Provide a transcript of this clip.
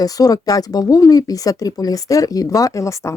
45 бавовни, 53 поліестер і 2 еластан.